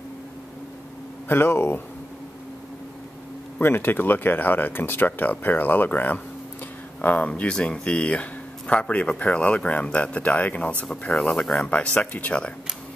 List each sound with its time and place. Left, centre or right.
1.3 s speech: left
3.5 s speech: left
10.9 s speech: centre
11.6 s speech: centre